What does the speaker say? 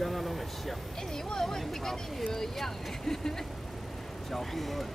刚刚拢会笑。哎，你问的问题跟你女儿一样哎。脚步。